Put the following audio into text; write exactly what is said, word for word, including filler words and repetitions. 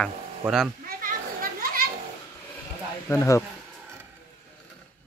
Quán ăn rất là hợp.